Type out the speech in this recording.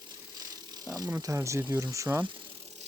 Ben bunu tercih ediyorum şu an.